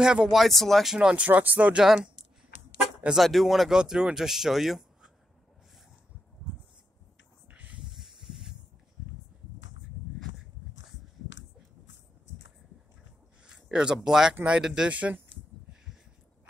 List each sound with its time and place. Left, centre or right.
0.0 s speech: centre
0.9 s speech: centre
3.2 s speech: centre
7.4 s a sound: centre
7.9 s hiss: centre
13.7 s speech: centre